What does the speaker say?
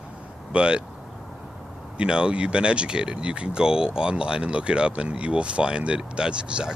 But, you know, you've been educated. You can go online and look it up, and you will find that that's exactly